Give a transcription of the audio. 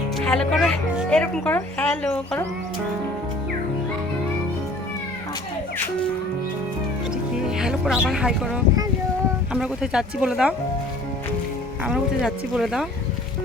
Hello করো, এরকম করো, হ্যালো করো, হ্যালো করো, আবার হাই করো। আমরা কোথায় যাচ্ছি বলে দাও, আমরা কোথায় যাচ্ছি বলে দাও।